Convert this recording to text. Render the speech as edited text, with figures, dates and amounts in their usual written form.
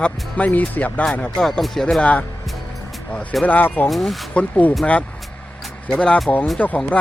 ครับไม่มีเสียบได้นะครับ ก็ต้องเสียเวลาของคนปลูกนะครับ เสียเวลาของเจ้าของไร่